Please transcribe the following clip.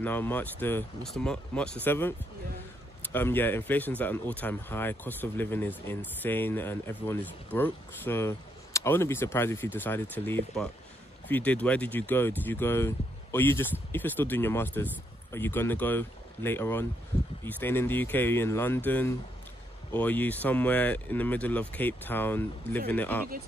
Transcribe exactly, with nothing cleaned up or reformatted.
Now March the, what's the March the seventh? Yeah. Um, yeah, inflation's at an all-time high, cost of living is insane, and everyone is broke. So I wouldn't be surprised if you decided to leave, but if you did, where did you go? Did you go, or you just, if you're still doing your masters, are you gonna go later on? Are you staying in the U K? Are you in London? Or are you somewhere in the middle of Cape Town living it up?